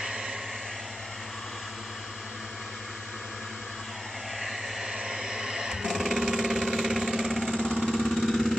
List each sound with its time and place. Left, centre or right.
4.4 s vehicle: centre
4.9 s a sound: centre
6.2 s vehicle: centre
7.5 s vehicle: centre
7.9 s vehicle: centre